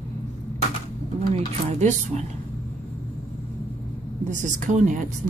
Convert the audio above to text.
Let me try this one. This is Konetz.